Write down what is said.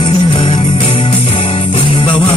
Pembawa.